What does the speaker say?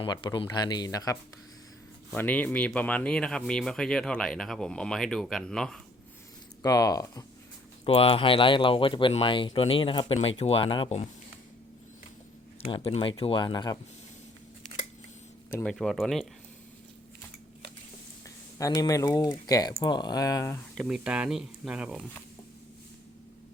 งหวัดปทุมธานีนะครับ วันนี้มีประมาณนี้นะครับ มีไม่ค่อยเยอะเท่าไหร่นะครับ ผมเอามาให้ดูกันเนาะ ก็ ตัวไฮไลท์เราก็จะเป็นไมค์ตัวนี้นะครับ เป็นไมค์ Shure นะครับผม เป็นไมค์ Shure นะครับ เป็นไมค์ Shure ตัวนี้ อันนี้ไม่รู้แกะเพราะ จะมีตานี่นะครับผม